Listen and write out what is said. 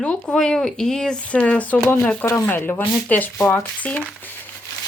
Клюквою і з солоною карамеллю. Вони теж по акції.